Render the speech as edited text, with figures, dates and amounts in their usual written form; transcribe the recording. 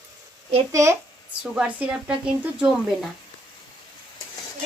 এতে সুগার সিরাপটা কিন্তু জমবে না।